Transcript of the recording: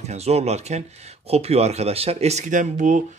Zorlarken kopuyor arkadaşlar. Eskiden bu